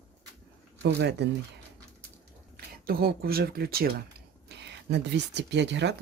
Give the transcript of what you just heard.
Поведений. Духовку вже включила на 205 градусів.